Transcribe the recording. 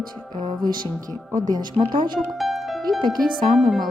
Вишеньки один шматочок і такий самий.